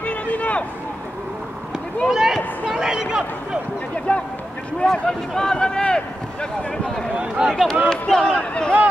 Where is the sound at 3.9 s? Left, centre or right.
Left.